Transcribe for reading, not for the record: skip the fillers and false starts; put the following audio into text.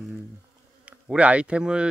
올해 아이템을.